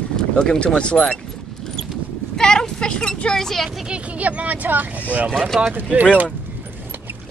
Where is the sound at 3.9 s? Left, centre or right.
Right.